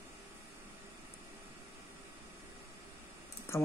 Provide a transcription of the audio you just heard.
Tamam.